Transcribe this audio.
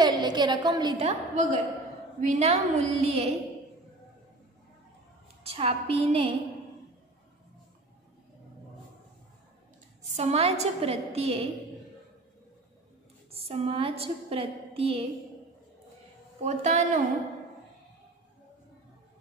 એટલે કે રકમ લીધા વગર, વિના મૂલ્યે છાપીને સમાજ પ્રત્યે પોતાનો.